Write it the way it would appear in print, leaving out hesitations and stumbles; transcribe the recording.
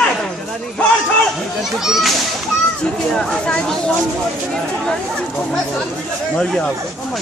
मर गया।